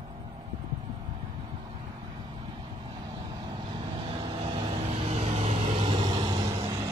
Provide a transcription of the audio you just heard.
(no speech)